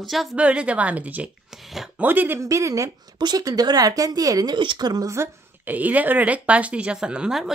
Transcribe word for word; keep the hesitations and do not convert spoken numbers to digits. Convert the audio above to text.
Alacağız. Böyle devam edecek. Modelin birini bu şekilde örerken diğerini üç kırmızı ile örerek başlayacağız hanımlar.